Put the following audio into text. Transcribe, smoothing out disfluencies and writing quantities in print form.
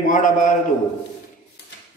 ಮಾಡಬಾರದು.